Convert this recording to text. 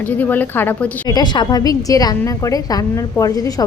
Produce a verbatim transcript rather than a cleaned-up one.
যদি বলে খারাপ হচ্ছে, সেটা স্বাভাবিক। যে রান্না করে, রান্নার পর যদি সব।